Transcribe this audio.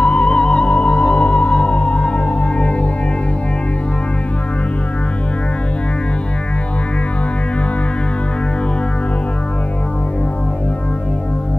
(no speech)